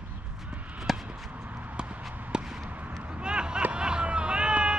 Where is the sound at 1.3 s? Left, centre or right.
Right.